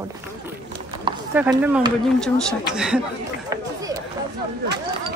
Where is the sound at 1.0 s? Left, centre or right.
Centre.